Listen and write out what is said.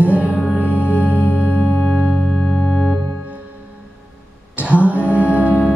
Very tired.